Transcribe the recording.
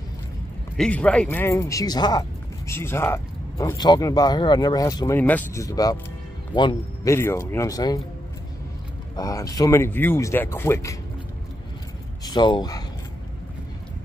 He's right, man. She's hot. She's hot. I'm talking about her. I never had so many messages about one video. You know what I'm saying? So many views that quick. So,